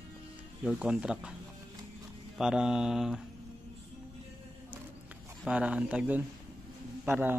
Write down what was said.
Your contract. Para ang tawag doon, para.